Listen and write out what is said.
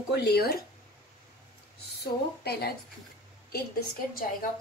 को लेयर। सो पहला एक बिस्किट जाएगा।